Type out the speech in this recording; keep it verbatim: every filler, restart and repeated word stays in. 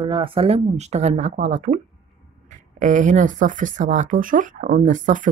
الله عليه وسلم، ونشتغل معاكم على طول. آه هنا الصف السبعتاشر، قلنا الصف.